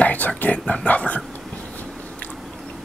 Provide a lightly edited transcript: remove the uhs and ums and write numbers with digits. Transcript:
Guys are getting another.